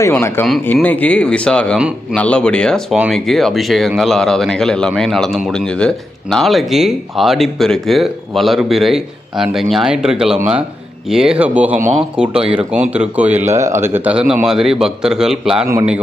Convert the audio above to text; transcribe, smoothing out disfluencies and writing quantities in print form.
வணக்கம். இன்னைக்கு விசாகம் நல்லபடியாக சுவாமிக்கு அபிஷேகங்கள் ஆராதனைகள் எல்லாமே நடந்து முடிஞ்சுது. நாளைக்கு ஆடிப்பெருக்கு, வளர்பிறை அண்ட் ஞாயிற்றுக்கிழமை ஏகபோகமாக கூட்டம் இருக்கும் திருக்கோயிலில். அதுக்கு தகுந்த மாதிரி பக்தர்கள் பிளான் பண்ணி.